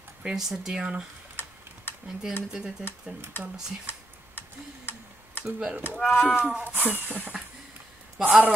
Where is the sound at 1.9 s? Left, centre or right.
Left.